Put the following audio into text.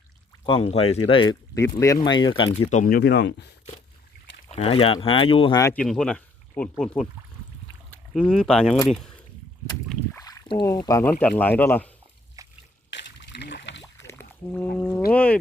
กล้องข่อยสิได้ติดเลนส์ใหม่อยู่กันขี้ตมอยู่พี่น้อง หาอยากหาอยู่หากินพุ่นน่ะ พุ่น พุ่น พุ่น ปลาหยังละนี่ โอ้ ปลานวลจันทร์หลายตัวละ โอ้ย